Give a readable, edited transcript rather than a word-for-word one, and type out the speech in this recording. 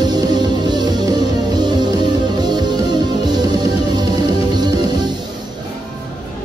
(no speech)